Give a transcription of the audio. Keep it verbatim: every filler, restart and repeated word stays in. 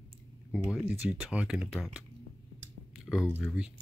What is he talking about? Oh, really?